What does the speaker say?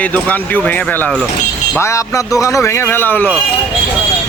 এই দোকানটিও ভেঙে ফেলা হলো। ভাই, আপনার দোকানও ভেঙে ফেলা হলো।